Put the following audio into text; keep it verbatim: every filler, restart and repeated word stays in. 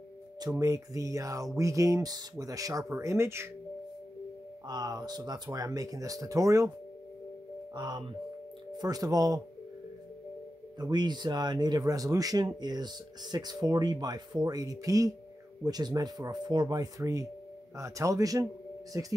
To make the uh, Wii games with a sharper image. Uh, so that's why I'm making this tutorial. Um, first of all, the Wii's uh, native resolution is six forty by four eighty p, which is meant for a four by three uh, television, sixty.